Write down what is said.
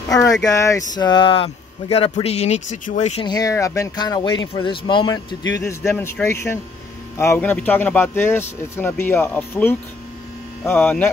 All right, guys, we got a pretty unique situation here. I've been kind of waiting for this moment to do this demonstration. We're going to be talking about this. It's going to be a Fluke.